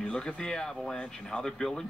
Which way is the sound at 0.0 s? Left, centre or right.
Left.